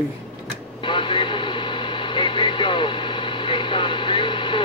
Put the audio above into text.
My neighbor, a big dog. They sounded real.